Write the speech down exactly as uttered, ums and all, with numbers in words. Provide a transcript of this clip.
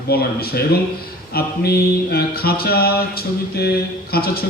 বলার বিষয়। এবং আপনি খাঁচা ছবিতে খাঁচা ছবি।